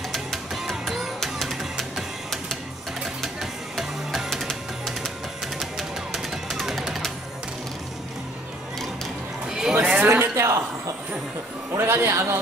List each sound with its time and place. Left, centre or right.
0.1 s music: centre
5.6 s music: centre
9.5 s sheep: centre
9.8 s a sound: right
10.0 s a sound: right
11.7 s speech: right